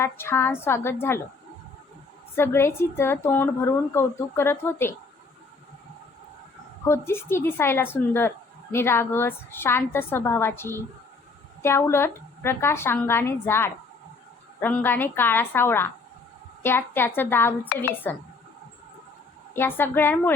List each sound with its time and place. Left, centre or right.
0.0 s speech: centre
2.3 s speech: centre
6.8 s speech: centre
19.5 s speech: centre